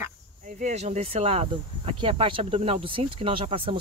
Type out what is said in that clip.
Aí vejam desse lado, aqui é a parte abdominal do cinto, que nós já passamos.